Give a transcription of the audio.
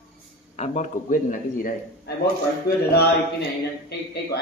iPod của Quyết là cái gì đây? iPod của anh Quyết ở đây, cái này cái của.